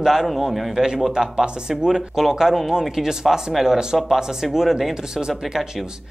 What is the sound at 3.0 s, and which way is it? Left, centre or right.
Speech, centre.